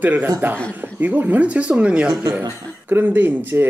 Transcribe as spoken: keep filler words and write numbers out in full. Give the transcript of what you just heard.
를 간다. 이거 얼마나 재수없는 이야기예요. 그런데 이제.